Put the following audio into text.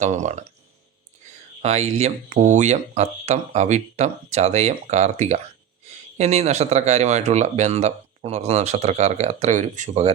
ഉത്തമമാണ്. ആയില്യം, പൂയം, അത്തം, അവിട്ടം, ചതയം, കാർത്തിക എന്നീ നക്ഷത്രക്കാരുമായിട്ടുള്ള ബന്ധം പുണർന്ന നക്ഷത്രക്കാർക്ക് അത്ര ഒരു ശുഭകരം.